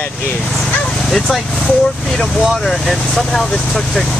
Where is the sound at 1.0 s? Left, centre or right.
Centre.